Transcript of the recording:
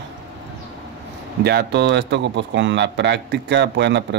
Ya todo esto, pues con la práctica pueden aprender.